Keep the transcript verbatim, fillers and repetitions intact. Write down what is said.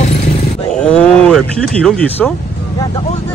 오, 야, 필리핀 이런 게 있어?